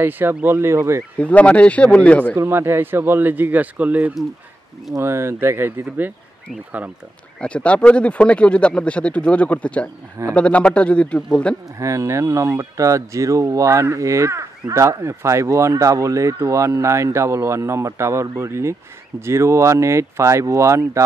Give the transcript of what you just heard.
এসে বললেই হবে। হিজলা মাঠে এসে বললেই হবে। স্কুল মাঠে এসে বললে, জিজ্ঞাসা করলে দেখাই দিবে ফার্মটা। আচ্ছা, তারপরে যদি ফোনে কেউ যদি আপনাদের সাথে একটু যোগাযোগ করতে চায়, আপনাদের নাম্বারটা যদি একটু বলতেন। হ্যাঁ নেন, নম্বরটা 01851881911। নম্বরটা আবার বললি, 01851।